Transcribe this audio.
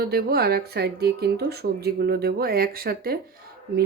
দেবো, আর এক সাইড দিয়ে কিন্তু সবজিগুলো দেবো একসাথে।